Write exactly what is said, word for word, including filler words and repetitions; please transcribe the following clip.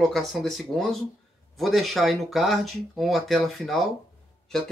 Colocação desse gonzo. Vou deixar aí no card ou a tela final. Já tem.